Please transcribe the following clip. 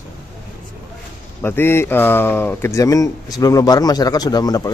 Berarti kita jamin sebelum Lebaran masyarakat sudah mendapatkan.